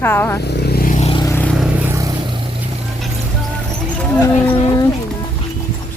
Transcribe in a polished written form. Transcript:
ขาวค่ะ